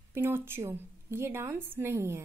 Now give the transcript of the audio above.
Pinocchio, ये dance नहीं है।